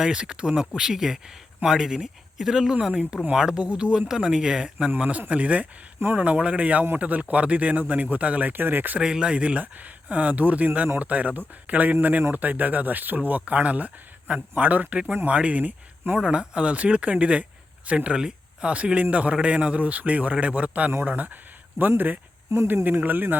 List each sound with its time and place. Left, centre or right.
0.0 s speech: centre
2.9 s speech: centre
4.9 s speech: right
9.0 s speech: centre
15.1 s speech: right
16.1 s speech: centre; by 23.4 s right